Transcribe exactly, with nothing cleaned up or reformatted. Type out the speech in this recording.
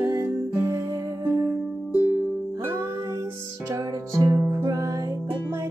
And there I started to cry, but my